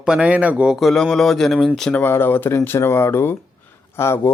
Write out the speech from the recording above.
గొప్పనైన గోకులములో జన్మించినవాడు, అవతరించినవాడు. ఆ.